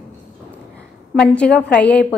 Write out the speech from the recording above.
మంచిగా ఫ్రై అయిపోతుంది.